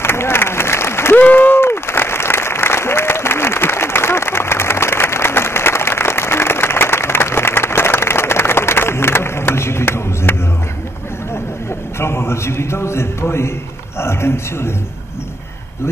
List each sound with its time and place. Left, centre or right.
0.0 s applause: left
1.2 s applause: left
12.0 s a sound: left
13.2 s a man's voice: left